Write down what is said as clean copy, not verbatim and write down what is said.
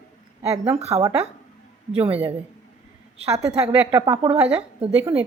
একদম খাওয়াটা জমে যাবে। সাথে থাকবে একটা পাঁপড় ভাজা। তো দেখুন।